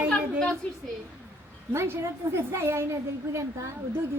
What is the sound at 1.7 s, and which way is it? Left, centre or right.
A woman's voice, right.